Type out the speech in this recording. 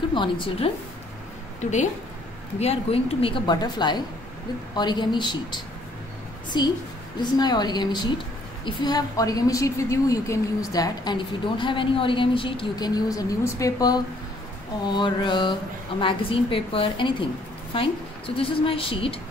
Good morning, children. Today we are going to make a butterfly with origami sheet. See, this is my origami sheet. If you have origami sheet with you, you can use that, and if you don't have any origami sheet, you can use a newspaper or a magazine paper, anything. Fine. So this is my sheet.